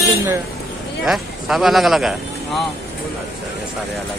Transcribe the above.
है सब अलग अलग है। हाँ। अच्छा, ये सारे अलग।